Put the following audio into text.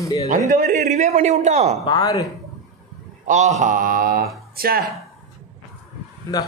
அங்க வரை ரிவே பண்ணி விட்டான் பாரு. ஆஹா ச்சே. இந்தா.